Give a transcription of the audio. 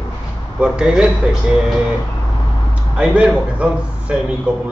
Porque hay veces que hay verbos que son semicopulativos.